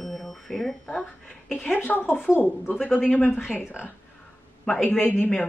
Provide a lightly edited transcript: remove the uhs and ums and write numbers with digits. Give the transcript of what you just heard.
Ik heb zo'n gevoel dat ik al dingen ben vergeten. Maar ik weet niet meer.